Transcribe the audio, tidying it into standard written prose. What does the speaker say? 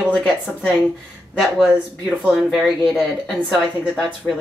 Able to get something that was beautiful and variegated, and so I think that that's really